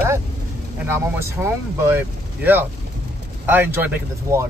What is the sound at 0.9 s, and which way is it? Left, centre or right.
Speech, centre.